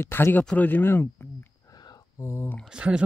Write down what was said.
다리가 부러지면 산에서.